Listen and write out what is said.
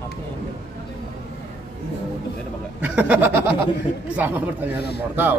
Mau dengerin apa enggak? Sama pertanyaan Mortal.